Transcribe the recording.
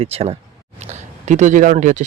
দিচ্ছে না। তৃতীয় যে কারণটি হচ্ছে